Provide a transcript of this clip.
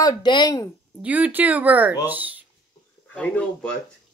Dang YouTubers. Well, I know, but.